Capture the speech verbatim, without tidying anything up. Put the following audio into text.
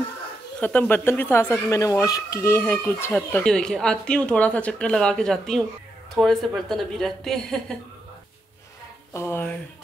ख़त्म। बर्तन भी साथ साथ मैंने वॉश किए हैं कुछ हद तक। ये देखिए, आती हूँ, थोड़ा सा चक्कर लगा के जाती हूँ, थोड़े से बर्तन अभी रहते हैं और।